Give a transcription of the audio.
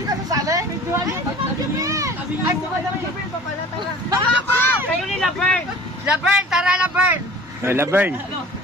Sasali? Ay, si Madam Jubel pa pala, tara. Kayo ni Laverne! Laverne, tara Laverne! Oh, Laverne.